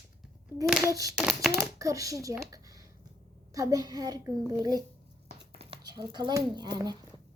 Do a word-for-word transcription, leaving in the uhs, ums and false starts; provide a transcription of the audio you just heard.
Gün geçtikçe karışacak. Tabi her gün böyle çalkalayın yani.